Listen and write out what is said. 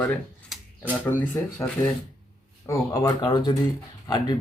পারে। অ্যাডাপ্টার দিছে সাথে। ও আবার কারোর যদি হার্ড।